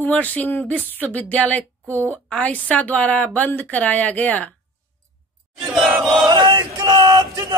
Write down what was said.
कुंवर सिंह विश्वविद्यालय को आयसा द्वारा बंद कराया गया।